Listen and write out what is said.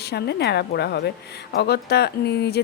সামনে ন্যাড়া পোড়া হবে। অগত্যা নিজে।